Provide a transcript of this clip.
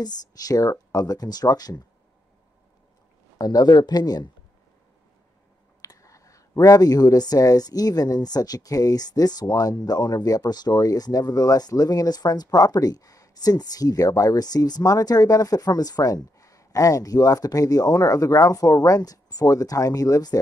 Share of the construction. Another opinion. Rabbi Yehuda says, even in such a case, this one, the owner of the upper story, is nevertheless living in his friend's property, since he thereby receives monetary benefit from his friend, and he will have to pay the owner of the ground floor rent for the time he lives there.